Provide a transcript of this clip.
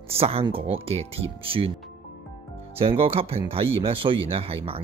生果嘅甜酸。成個 cupping 體驗咧，雖然咧係慢。